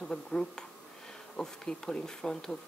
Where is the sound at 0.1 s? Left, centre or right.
Centre.